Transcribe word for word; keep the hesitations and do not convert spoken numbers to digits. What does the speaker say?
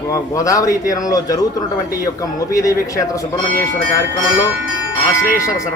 గోదావరి తీరంలో జరుగుతున్నటువంటి ఈ యొక్క మోపిదేవి క్షేత్ర సుబ్రహ్మణ్యేశ్వర కార్యక్రమంలో ఆశ్లేష.